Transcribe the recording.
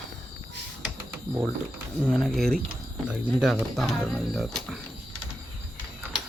Bolt ഇങ്ങനെ കയറി ഇതിന്റെ അകത്താണ് വരുന്നത്. ഇതിന്റെ അകത്ത്.